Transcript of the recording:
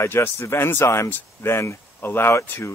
Digestive enzymes then allow it to